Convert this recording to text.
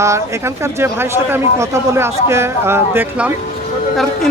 আর এখানকার যে ভাইয়ের সাথে আমি কথা বলে আজকে দেখলাম, কারণ।